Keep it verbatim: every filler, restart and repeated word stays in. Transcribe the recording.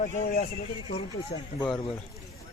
जवळ असलं तरी भरून पैसे आणतात. बरं बरं.